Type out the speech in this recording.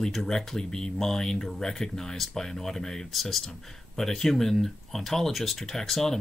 Directly be mined or recognized by an automated system. But a human ontologist or taxonomist